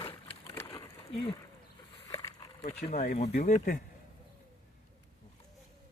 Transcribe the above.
І починаємо білити.